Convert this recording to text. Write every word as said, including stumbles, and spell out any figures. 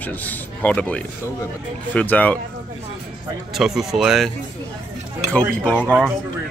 Which is hard to believe. Food's out. Tofu fillet, Kobe burger.